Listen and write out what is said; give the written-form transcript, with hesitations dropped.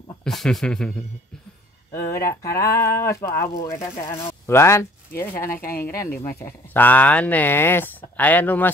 Da karaos Pak Abu eta teh anu. Bulan? Ieu sanes kenging Randy mah. Sanes. Aya nu.